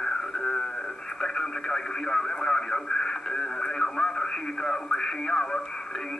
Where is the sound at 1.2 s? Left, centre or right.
Centre.